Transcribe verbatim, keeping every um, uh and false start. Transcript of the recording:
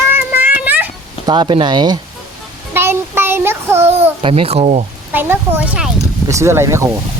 มานะ ตาไปไหน ไปไปแมคโคร ไปแมคโคร ไปแมคโครใช่ ไปซื้ออะไรแมคโคร